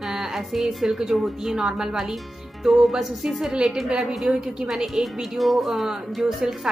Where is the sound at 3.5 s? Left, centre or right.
Centre.